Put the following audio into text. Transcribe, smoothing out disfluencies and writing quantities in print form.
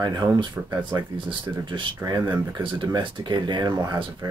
Find homes for pets like these instead of just strand them, because a domesticated animal has a